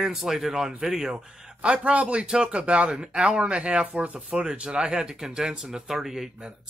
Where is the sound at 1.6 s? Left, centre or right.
Right; by 6.3 s centre.